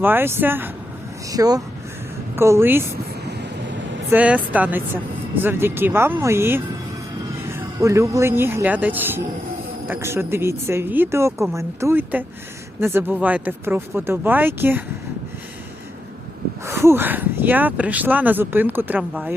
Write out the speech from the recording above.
Сподіваюся, що колись це станеться. Завдяки вам, мої улюблені глядачі. Так що дивіться відео, коментуйте, не забувайте про вподобайки. Фух, я прийшла на зупинку трамваю.